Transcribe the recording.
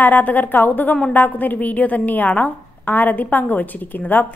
ആരാധകർ കൗതുകമുണ്ടാക്കുന്ന ഒരു വീഡിയോ തന്നെയാണ് ആരതി പങ്കുവച്ചിരിക്കുന്നത്.